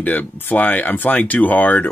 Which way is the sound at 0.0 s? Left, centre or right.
Left.